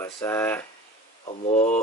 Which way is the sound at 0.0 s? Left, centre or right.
Centre.